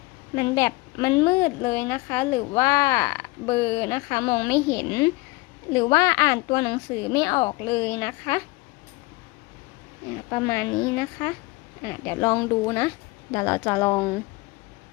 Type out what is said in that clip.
มันแบบมันมืดเลยนะคะ หรือว่าเบลอร์นะคะ มองไม่เห็น หรือว่าอ่านตัวหนังสือไม่ออกเลยนะคะ ประมาณนี้นะคะเดี๋ยวลองดูนะ เดี๋ยวเราจะลอง